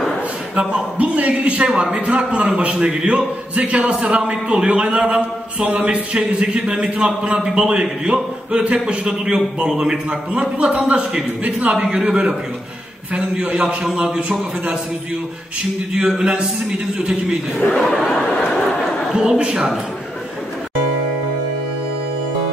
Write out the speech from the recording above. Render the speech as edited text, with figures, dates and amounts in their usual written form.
Ya bak, bununla ilgili şey var. Metin Akpınar'ın başına geliyor. Zeki Alasya rahmetli oluyor. Aylardan sonra Zeki ve Metin Akpınar bir baloya gidiyor. Böyle tek başına duruyor baloda Metin Akpınar. Bir vatandaş geliyor. Metin abi görüyor, böyle yapıyor. Efendim diyor, iyi akşamlar diyor, çok affedersiniz diyor. Şimdi diyor, ölen siz miydiniz, öteki miydi? Bu olmuş yani.